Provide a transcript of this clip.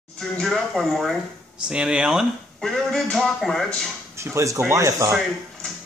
Didn't get up one morning. Sandy Allen. We never did talk much. She plays Goliatha.